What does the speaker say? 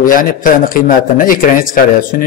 Ya'ni p ni qiymatini ekranga chiqaryapti. Shuning.